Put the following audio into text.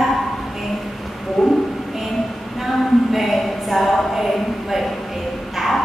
And 4 and 5 and 6 and 7 and 8.